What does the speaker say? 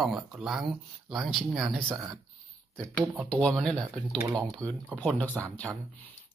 ต้องละก็ล้างชิ้นงานให้สะอาด เสร็จปุ๊บเอาตัวมันนี่แหละเป็นตัวรองพื้นก็พ่นทั้ง3ชั้น